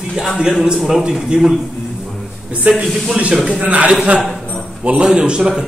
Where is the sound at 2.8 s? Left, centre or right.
Centre.